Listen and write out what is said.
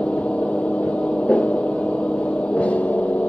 (no speech)